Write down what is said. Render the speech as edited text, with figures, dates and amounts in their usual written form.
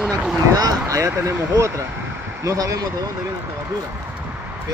Una comunidad, allá tenemos otra. No sabemos de dónde viene esta basura.